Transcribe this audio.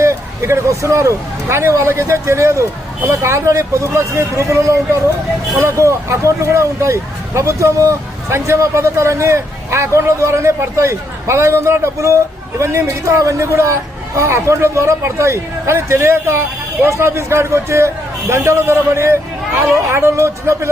ఇక్కడికి వస్తున్నారు. కానీ వాళ్ళకైతే తెలియదు. వాళ్ళకి ఆల్రెడీ పొదుపు లక్ష్మి గ్రూపులలో ఉంటారు, వాళ్ళకు అకౌంట్లు కూడా ఉంటాయి. ప్రభుత్వము సంక్షేమ పథకాలన్నీ ఆ అకౌంట్ల ద్వారానే పడతాయి. 1500 డబ్బులు ఇవన్నీ మిగతా అవన్నీ కూడా ఆ అకౌంట్ల ద్వారా పడతాయి. కానీ తెలియక పోస్ట్ ఆఫీస్ కాడికి వచ్చి గంటల తరబడి ఆడోళ్ళు, చిన్నపిల్లలు.